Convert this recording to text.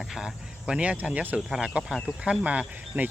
นะคะ วันนี้อาจารย์ยโสธราก็พาทุกท่านมาใน